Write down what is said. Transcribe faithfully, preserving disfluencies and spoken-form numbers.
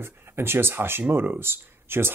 And she has Hashimoto's. She has